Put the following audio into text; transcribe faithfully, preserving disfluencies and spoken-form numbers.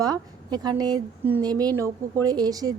এখানে নেমে নৌকো করে এসে।